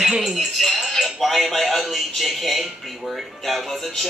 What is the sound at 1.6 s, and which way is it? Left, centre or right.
Speech, centre.